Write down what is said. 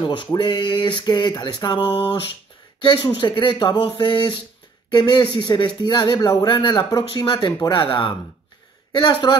Amigos culés, ¿qué tal estamos? Ya es un secreto a voces que Messi se vestirá de blaugrana la próxima temporada. El astro.